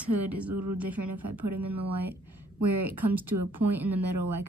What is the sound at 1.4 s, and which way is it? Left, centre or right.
Speech, right.